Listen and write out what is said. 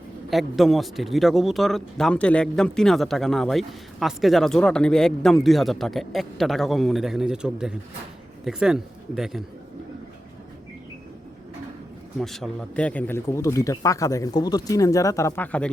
একদম অস্থির। দুইটা কবুতর দাম চাইলে একদম 3000 টাকা না ভাই, আজকে যারা জোড়াটা নেবে একদম 2000 টাকা, একটা টাকা কম মনে। দেখেন এই যে চোখ দেখেন, দেখছেন, দেখেন মাশাআল্লাহ, দেখেন খালি কবুতর দুইটার পাখা দেখেন। কবুতর চিনেন যারা তারা পাখা দেখলে।